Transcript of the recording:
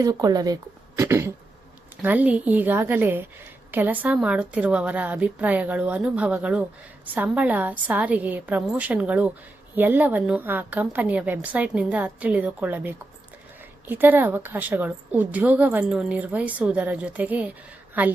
ತಿಳಿದುಕೊಳ್ಳಬೇಕು. ಅಲ್ಲಿ ಈಗಾಗಲೇ ಕೆಲಸ ಮಾಡುತ್ತಿರುವವರ ಅಭಿಪ್ರಾಯಗಳು, ಅನುಭವಗಳು, ಸಂಬಳ, ಸಾರಿಗೆ, ಪ್ರಮೋಷನ್ಗಳು ಎಲ್ಲವನ್ನು ಆ ಕಂಪನಿಯ ವೆಬ್ಸೈಟ್ನಿಂದ ತಿಳಿದುಕೊಳ್ಳಬೇಕು. ಇತರ ಅವಕಾಶಗಳು: ಉದ್ಯೋಗವನ್ನು ನಿರ್ವಹಿಸುವುದರ ಜೊತೆಗೆ ಅಲ್ಲಿ.